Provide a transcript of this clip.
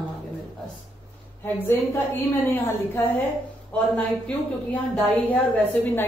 आ गया मेरे पास। हेक्सेन का ई मैंने यहाँ लिखा है और नाइट क्यों, क्योंकि यहाँ डाई है और वैसे भी।